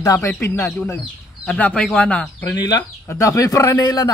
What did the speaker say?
Adda pay pinna, Junag. Adda pay kuana. Pranila? Adda pay pranila na.